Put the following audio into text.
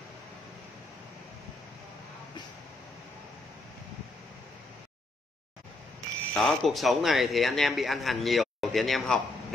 Đó, cuộc sống này thì anh em bị ăn hành nhiều thì anh em học.